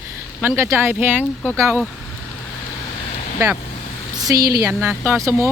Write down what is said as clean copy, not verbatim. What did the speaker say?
มันก็จ่ายแพงกว่าเก่า แบบ4 เหรียญนะต่อชั่วโมง.